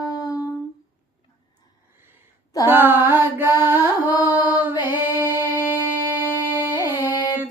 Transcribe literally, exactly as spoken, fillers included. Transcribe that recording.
دھاگا ہووے۔